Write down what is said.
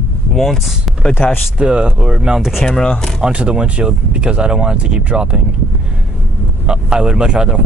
Won't attach the or mount the camera onto the windshield because I don't want it to keep dropping. I would much rather